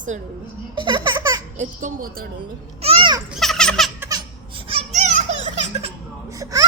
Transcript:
ఎత్తుకొని పోతాడు.